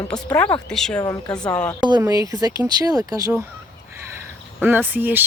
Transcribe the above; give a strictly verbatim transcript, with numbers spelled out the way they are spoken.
По справах, те, що я вам казала, коли ми їх закінчили, кажу, у нас є.